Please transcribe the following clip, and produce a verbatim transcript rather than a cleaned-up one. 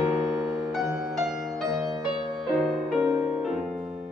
(no speech)